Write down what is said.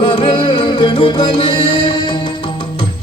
ತಲೆ.